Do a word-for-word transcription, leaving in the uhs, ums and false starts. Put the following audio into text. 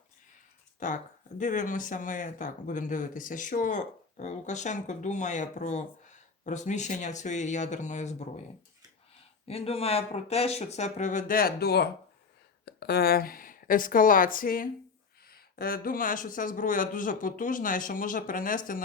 Так, дивимося ми, так, будемо дивитися, що Лукашенко думає про розміщення цієї ядерної зброї. Він думає про те, що це приведе до е, ескалації. Е, Думає, що ця зброя дуже потужна і що може принести.